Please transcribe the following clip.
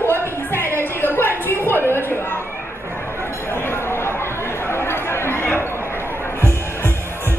国比赛的这个冠军获得者。